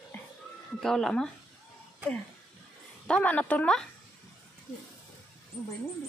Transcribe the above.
Ikaw la, ma. Tama na ton, ma. Ano ba yun? Hindi.